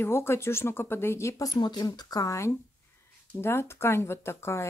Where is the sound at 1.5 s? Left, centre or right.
Left.